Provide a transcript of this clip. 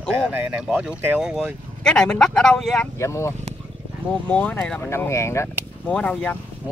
Này bỏ vô keo á quơi. Cái này mình bắt ở đâu vậy anh? Dạ mua. Mua cái này là mình 5.000 đó. Mua ở đâu vậy anh?